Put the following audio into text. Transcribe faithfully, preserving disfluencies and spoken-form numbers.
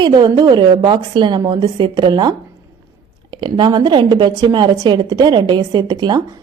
இதை வந்து ஒரு பாக்ஸில் நம்ம வந்து சேர்த்துடலாம். நான் வந்து ரெண்டு பேட்சையுமே அரைச்சி எடுத்துட்டேன். ரெண்டையும் சேர்த்துக்கலாம்.